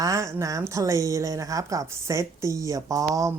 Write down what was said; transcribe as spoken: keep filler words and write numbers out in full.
น้ำทะเลเลยนะครับ กับเซตตีเหยื่อปลอม